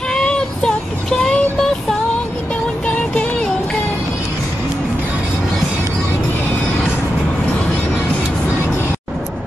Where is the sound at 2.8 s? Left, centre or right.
Centre.